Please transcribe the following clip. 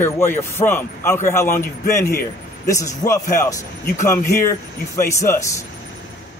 Where you're from. I don't care how long you've been here. This is Roughhouse. You come here, you face us.